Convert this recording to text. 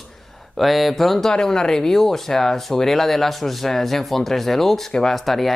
Pronto haré una review, o sea, subiré la del Asus Zenfone 3 Deluxe, que va a estar ya